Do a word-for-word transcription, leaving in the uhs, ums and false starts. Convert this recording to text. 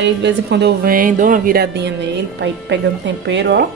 De vez em quando eu venho, dou uma viradinha nele pra ir pegando tempero, ó.